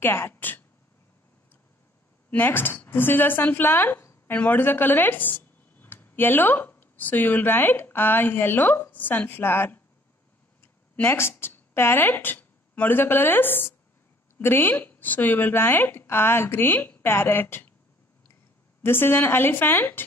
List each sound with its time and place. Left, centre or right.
0.0 s speech: left
2.3 s speech: left
11.0 s speech: left
18.8 s speech: left